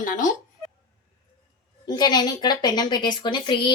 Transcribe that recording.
ఇంకా నేను ఇక్కడ పెన్నం పెట్టేసుకొని ఫ్రీ.